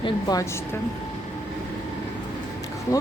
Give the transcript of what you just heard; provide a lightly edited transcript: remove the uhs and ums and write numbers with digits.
Як бачите.